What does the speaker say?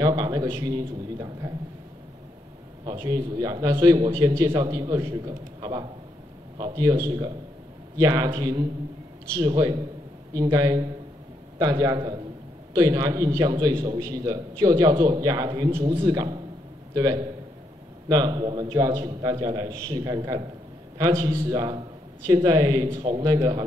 要把那个虚拟主机打开。好，虚拟主机啊，那所以我先介绍第20个，好吧？好，第20个，雅婷智慧，应该大家可能对他印象最熟悉的，就叫做雅婷逐字稿，对不对？那我们就要请大家来试看看，它其实啊，现在从那个好。